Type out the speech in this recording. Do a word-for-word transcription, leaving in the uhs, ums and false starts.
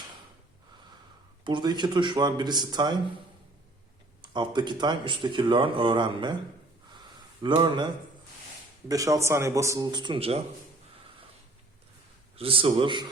Burada iki tuş var. Birisi time, alttaki time, üstteki learn, öğrenme. Learn'e beş altı saniye basılı tutunca receiver.